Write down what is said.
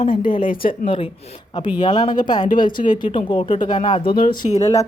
എന്റെ ഇളയച്ചൻ എന്ന് പറയും. അപ്പോൾ ഇയാളാണെങ്കിൽ പാൻറ് വലിച്ച് കയറ്റിയിട്ടും കോട്ടിട്ട്, കാരണം അതൊന്നും ശീലമില്ലാത്ത.